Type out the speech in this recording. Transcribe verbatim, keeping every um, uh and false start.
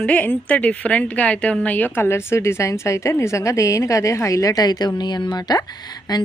ఎంత డిఫరెంట్గా అయితే ఉన్నాయో కలర్స్, డిజైన్స్ అయితే. నిజంగా దేనికి అదే హైలైట్ అయితే ఉన్నాయి అనమాట. అండ్.